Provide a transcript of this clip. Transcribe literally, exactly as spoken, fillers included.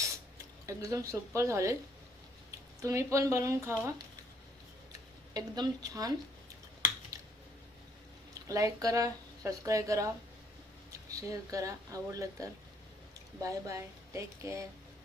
एकदम सुपर झाले. तुम्ही पण बनवून खावा, एकदम छान. लाईक करा, सबस्क्राईब करा, शेअर करा आवडलं तर. Bye bye, take care.